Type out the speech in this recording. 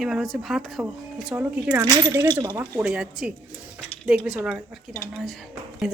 এবার হচ্ছে ভাত খাবো। তো চলো কী কী রান্না হয়েছে দেখেছো? বাবা পড়ে যাচ্ছি, দেখবে চলো আরেকবার কী রান্না হয়েছে।